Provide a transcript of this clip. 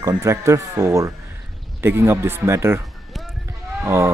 Contractor for taking up this matter.